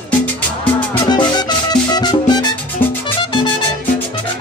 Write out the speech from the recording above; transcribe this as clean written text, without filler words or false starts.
(no speech)